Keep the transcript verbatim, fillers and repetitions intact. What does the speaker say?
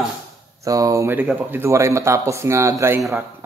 So, may diga pak dito waray matapos nga drying rack.